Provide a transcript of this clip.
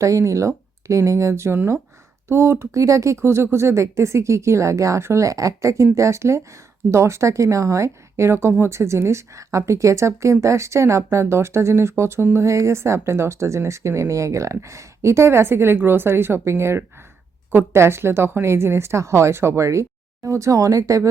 নিল ক্লিনিংয়ের জন্য। তো টুকিটাকি খুঁজে খুঁজে দেখতেছি কি কি লাগে। আসলে একটা কিনতে আসলে 10টা কেনা হয়, এরকম হচ্ছে জিনিস। আপনি কেচাপ কিনতে আসছেন, আপনার 10টা জিনিস পছন্দ হয়ে গেছে, আপনি 10টা জিনিস কিনে নিয়ে গেলেন। এটাই বেসিক্যালি গ্রোসারি শপিংয়ের করতে আসলে তখন এই জিনিসটা হয় সবারই। হচ্ছে অনেক টাইপের।